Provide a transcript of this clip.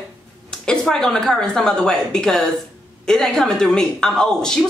It's probably gonna occur in some other way because it ain't coming through me. I'm old. She was